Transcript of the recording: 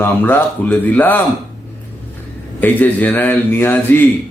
আমরা খুলে দিলাম। এই যে জেনারেল নিয়াজি।